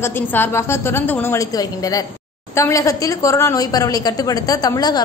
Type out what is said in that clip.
சங்கத்தின் சார்பாக தொடர்ந்து உணவளித்து வருகின்றனர். தமிழகத்தில் கொரோனா நோய் பரவலை கட்டுப்படுத்த தமிழக.